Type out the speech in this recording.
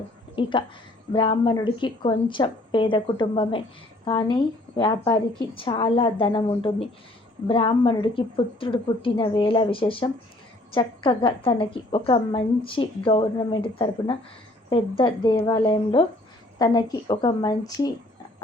ఇక బ్రాహ్మణుడికి కొంచెం పేద కుటుంబమే, కానీ వ్యాపారికి చాలా ధనం ఉంటుంది. బ్రాహ్మణుడికి పుత్రుడు పుట్టిన వేళ విశేషం. చక్కగా తనకి ఒక మంచి గవర్నమెంట్ తరపున పెద్ద దేవాలయంలో తనకి ఒక మంచి.